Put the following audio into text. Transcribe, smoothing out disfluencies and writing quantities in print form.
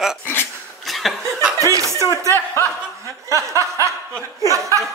Bist du der?